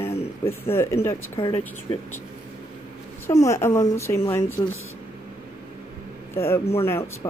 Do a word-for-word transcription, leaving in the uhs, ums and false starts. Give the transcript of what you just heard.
And with the index card, I just ripped somewhat along the same lines as the worn out spot.